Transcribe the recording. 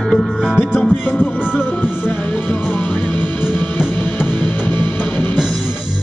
Et tant pis pour ceux, pour celles qui ont rien.